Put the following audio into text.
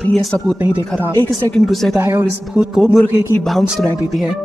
भी ऐसा भूत नहीं देखा था। एक सेकंड गुजरता है और इस भूत को मुर्गे की बांग सुनाई देती है।